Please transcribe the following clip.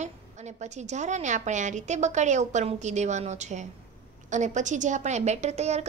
અને પછી ઝારાને આપણે આ રીતે બકડિયા ઉપર મૂકી દેવાનો છે. અને પછી જે આપણે બેટર તૈયાર